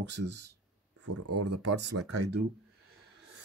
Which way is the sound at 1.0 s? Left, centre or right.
Right.